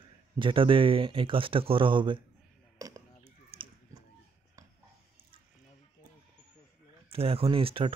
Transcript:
যেটা দিয়ে এই কাজটা করা হবে। তো এখনই স্টার্ট।